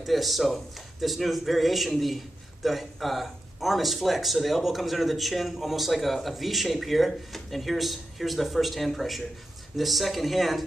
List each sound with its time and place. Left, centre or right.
0.0 s a man's voice: centre